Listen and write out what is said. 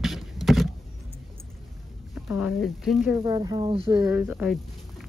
Gingerbread houses. I